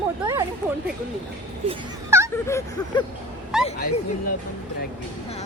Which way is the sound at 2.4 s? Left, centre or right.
Centre.